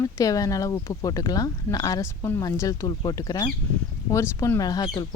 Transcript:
தேவையான அளவு உப்பு போட்டுக்கலாம். நான் அரை ஸ்பூன் மஞ்சள் தூள் போட்டுக்கிறேன். ஒரு ஸ்பூன் மிளகாத்தூள்.